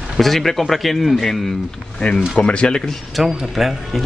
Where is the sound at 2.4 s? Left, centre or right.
Left.